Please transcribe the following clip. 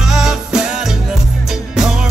I've had enough.